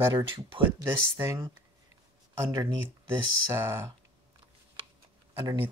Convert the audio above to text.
Better to put this thing underneath